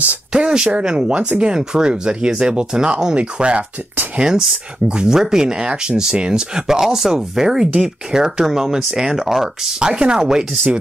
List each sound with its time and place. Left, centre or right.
0.3 s speech: centre
4.2 s speech: centre